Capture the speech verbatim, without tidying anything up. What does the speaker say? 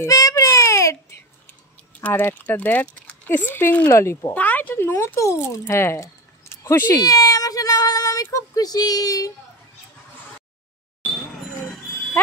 Favourite. আর একটা দেখ spring lollipop. তাই এটা নতুন। হ্যাঁ, খুশি? আমার সোনা ভালো, আমি খুব খুশি।